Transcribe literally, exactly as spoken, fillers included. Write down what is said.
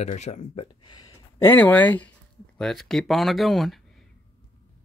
Or something. But anyway, let's keep on a going.